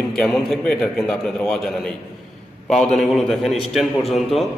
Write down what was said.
কেমন থাকবে এটা কিন্তু আপনাদের অজানা নেই। পাওদানিগুলো দেখেন স্ট্যান্ড পর্যন্ত।